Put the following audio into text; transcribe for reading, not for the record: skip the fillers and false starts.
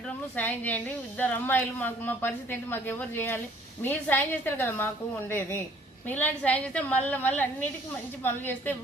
సాయం చేయండి. ఇద్దరు అమ్మాయిలు మాకు, మా పరిస్థితి ఏంటి, మాకు ఎవరు చేయాలి? మీరు సాయం చేస్తారు కదా మాకు ఉండేది. మీలాంటి సాయం చేస్తే మళ్ళీ మళ్ళీ అన్నిటికీ మంచి పనులు చేస్తే.